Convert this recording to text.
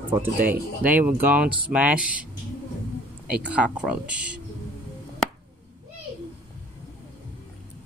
For today. Today we're going to smash a cockroach.